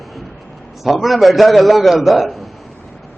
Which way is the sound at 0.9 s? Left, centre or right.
Centre.